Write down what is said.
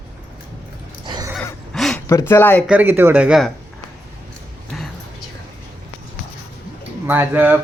पर चला, कर की तेवढं का माझं.